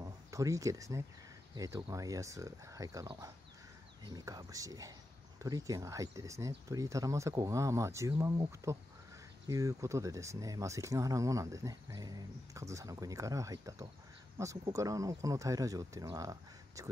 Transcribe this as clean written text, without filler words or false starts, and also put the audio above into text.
鳥居家ですね、徳川家康配下の三河武士鳥居家が入ってですね、鳥居忠政公が10万石ということでですね、関ヶ原後なんでね、上総の国から入ったと。そこからこの平城っていうのが築